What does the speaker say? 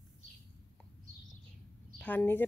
พันธุ์นี้จะ